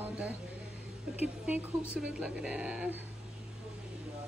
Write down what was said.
होता है। तो कितने खूबसूरत लग रहे हैं।